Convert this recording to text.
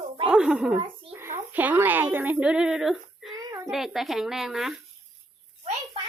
โอ้โห แข็งแรงจังเลย ดูดูดูดู เด็กแต่แข็งแรงนะ วิ่งไป